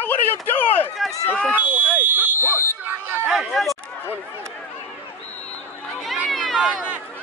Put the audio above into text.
What are you doing? Hey, good push. Hey. 24.